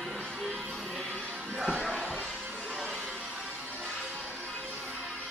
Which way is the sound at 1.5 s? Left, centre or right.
Centre.